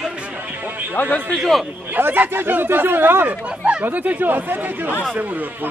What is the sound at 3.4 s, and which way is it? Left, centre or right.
Speech, right.